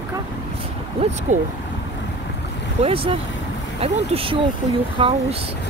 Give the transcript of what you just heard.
Let's go. Peza. I want to show for you house.